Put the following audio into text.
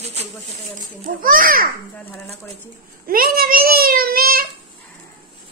করবো সেটাই আমি চিন্তা ধারণা করেছি।